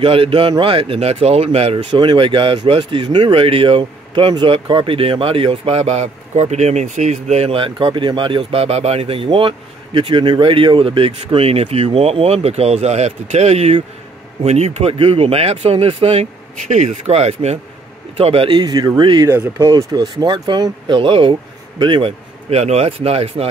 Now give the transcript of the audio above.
Got it done right, and that's all that matters. So anyway, guys, Rusty's new radio, thumbs up, carpe diem, adios, bye-bye. Carpe diem means seize the day in Latin. Carpe diem, adios, bye-bye, buy anything you want. Get you a new radio with a big screen if you want one, because I have to tell you, when you put Google Maps on this thing, Jesus Christ, man. You talk about easy to read as opposed to a smartphone. Hello. But anyway, yeah, no, that's nice.